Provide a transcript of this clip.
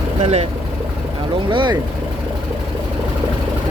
นั่นแหละ เอาลงเลย